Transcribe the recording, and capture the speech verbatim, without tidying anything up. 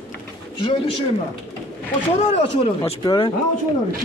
Shu joyda ushlayman. Ochib yuboring, ochib yuboring. Ochib bering. Ha, ochib yuboring.